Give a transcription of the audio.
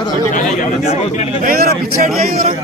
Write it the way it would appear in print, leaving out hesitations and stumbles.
भाई जरा पीछे हट जाइए जरा।